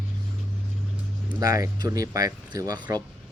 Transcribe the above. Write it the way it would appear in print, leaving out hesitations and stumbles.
ได้ชุดนี้ไปถือว่าครบ